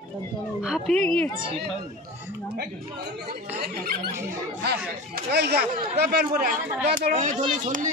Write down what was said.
হাঁপিয়ে গিয়েছি।